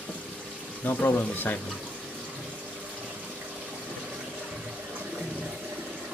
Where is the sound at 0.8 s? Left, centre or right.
Left.